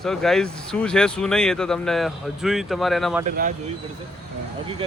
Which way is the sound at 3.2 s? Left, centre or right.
Right.